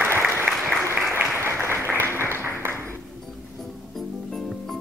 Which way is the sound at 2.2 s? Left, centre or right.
Right.